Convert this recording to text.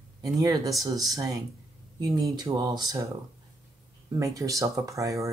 And here this is saying you need to also make yourself a priority.